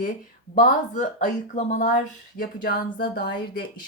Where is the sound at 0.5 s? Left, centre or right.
Left.